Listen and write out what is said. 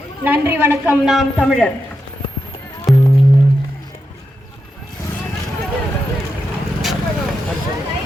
நன்றி, வணக்கம். நாம் தமிழர்.